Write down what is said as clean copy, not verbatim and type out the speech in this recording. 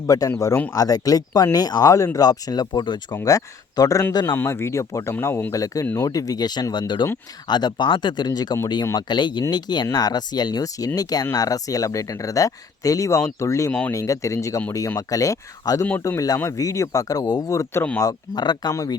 Button வரும், அதை click பண்ணி ஆல் என்ற ஆப்ஷனில் போட்டு வச்சுக்கோங்க. தொடர்ந்து நம்ம வீடியோ போட்டோம்னா உங்களுக்கு நோட்டிஃபிகேஷன் வந்துடும். அதை பார்த்து தெரிஞ்சுக்க முடியும் மக்களே. இன்றைக்கி என்ன அரசியல் நியூஸ், இன்றைக்கி என்ன அரசியல் அப்டேட்டுன்றதை தெளிவாகவும் துல்லியமாகவும் நீங்கள் தெரிஞ்சுக்க முடியும் மக்களே. அது மட்டும் இல்லாமல் வீடியோ பார்க்குற ஒவ்வொருத்தரும் மறக்காமல்.